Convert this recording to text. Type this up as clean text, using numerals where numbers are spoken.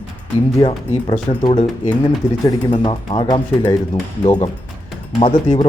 India ഈ പ്രശ്നത്തോട് എങ്ങനെ തിരിച്ചടിക്കുമെന്ന ആകാംക്ഷയിലായിരുന്നു ലോകം. മതതീവ്ര.